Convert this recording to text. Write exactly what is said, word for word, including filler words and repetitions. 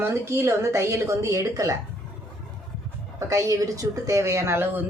வந்து கீழே வந்து தையலுக்கு வந்து எடுக்கலை. இப்போ கையை விரிச்சு விட்டு தேவையான அளவு வந்து.